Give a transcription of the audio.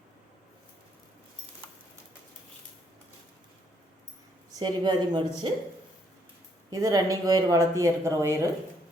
சரி பாதி மடித்து இது ரன்னிங் ஒயர் வளர்த்தியாக இருக்கிற ஒயரு.